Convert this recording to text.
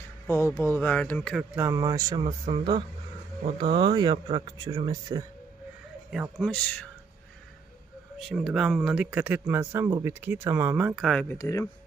Bol bol verdim köklenme aşamasında. O da yaprak çürümesi yapmış. Şimdi ben buna dikkat etmezsem bu bitkiyi tamamen kaybederim.